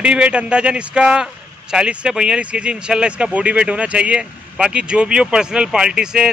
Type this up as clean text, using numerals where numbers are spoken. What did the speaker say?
Body weight अंदाजन इसका 40 से 42 केजी इंशाल्लाह इसका बॉडी वेट होना चाहिए। बाकी जो भी हो पर्सनल पार्टी से।